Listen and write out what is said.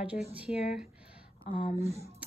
Project here.